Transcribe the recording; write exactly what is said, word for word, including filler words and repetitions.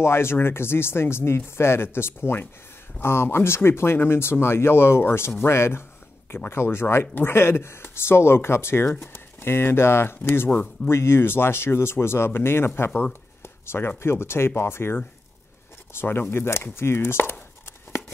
Fertilizer in it because these things need fed at this point. Um, I'm just gonna be planting them in some uh, yellow or some red, get my colors right, red solo cups here. And uh, these were reused. Last year this was a banana pepper. So I gotta peel the tape off here so I don't get that confused.